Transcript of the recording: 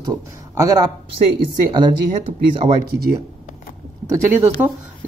अगर आपसे इससे एलर्जी है तो प्लीज़ अवॉइड कीजिए। तो चलिए दोस्तों,